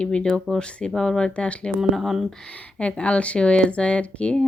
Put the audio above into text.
Video করছি। বাবার বাড়িতে আসলে মনে হয় এক আলসে হয়ে যায় আর কি।